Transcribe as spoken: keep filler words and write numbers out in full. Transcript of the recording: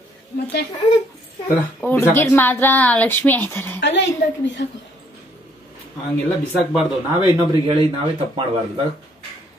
ಮತ್ತೆ ಹುಡುಗಿರ್ ಮಾತ್ರ ಲಕ್ಷ್ಮಿ ಆಯ್ತಾರೆ. ಅಲ್ಲ, ಹಿಂದಕ್ಕೆ ಬಿಸಾಕು. ಹಂಗೆಲ್ಲ ಬಿಸಾಕ್ಬಾರ್ದು. ನಾವೇ ಇನ್ನೊಬ್ರಿಗೆ ಹೇಳಿ ನಾವೇ ತಪ್ಪು ಮಾಡಬಾರ್ದು.